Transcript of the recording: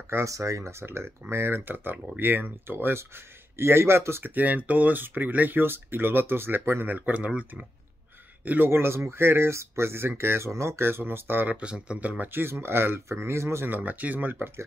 Casa y en hacerle de comer, en tratarlo bien y todo eso. Y hay vatos que tienen todos esos privilegios y los vatos le ponen el cuerno al último. Y luego las mujeres pues dicen que eso no está representando al machismo, al feminismo, sino al machismo, al patriarcado.